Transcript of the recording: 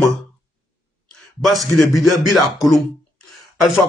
Basse Guinée bira a kolon. Alpha.